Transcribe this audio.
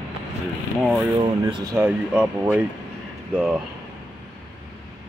Here's Mario, and this is how you operate the